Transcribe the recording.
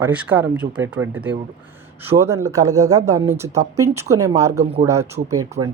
పరిష్కారం చూపేటువంటి దేవుడు. శోధనలు కలగగా దాని నుంచి తప్పించుకునే మార్గం కూడా చూపేటువంటి.